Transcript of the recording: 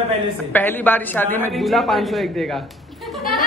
पहली बार इस शादी में दूल्हा 501 देगा।